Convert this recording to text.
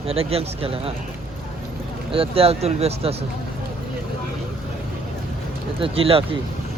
এটা গেমস খেলে। হ্যাঁ, এটা তেল তুল বেচতেছে, এটা জিলাপি।